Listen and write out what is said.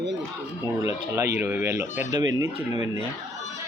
3,20,000. పెద్దవెన్ని, చిన్నవెన్ని?